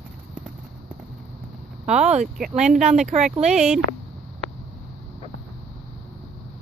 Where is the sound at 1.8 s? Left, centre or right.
Right.